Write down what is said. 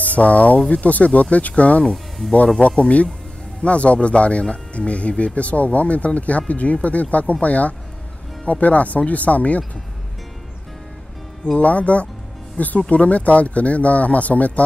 Salve, torcedor atleticano! Bora voar comigo nas obras da Arena MRV. Pessoal, vamos entrando aqui rapidinho para tentar acompanhar a operação de içamento lá da estrutura metálica, né? Da armação metálica.